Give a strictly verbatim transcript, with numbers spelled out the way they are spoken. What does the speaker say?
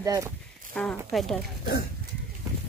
हाँ, पैदल।